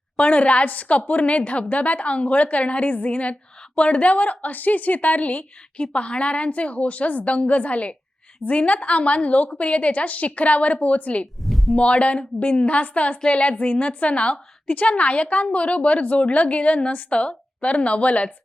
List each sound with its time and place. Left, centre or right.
0.2 s a woman's voice: left
11.4 s a sound: centre
11.8 s a woman's voice: left